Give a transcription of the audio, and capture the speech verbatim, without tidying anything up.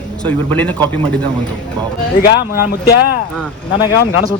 So ಇವ್ರ ಬಳಿನೇ copy ಮಾಡಿದ್ದ ಒಂದು. ಈಗ ನಾನು ಮುತ್ಯ, ನನಗ ಒಂದ್ ಗಣಸು.